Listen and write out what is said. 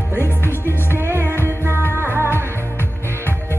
Bringst mich den Sternen nah.